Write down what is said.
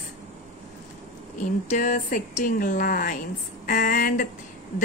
Intersecting lines, and